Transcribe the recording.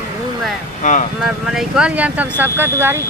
घूमे। हाँ। मने कहल जाए तो हम सबका दुआरी।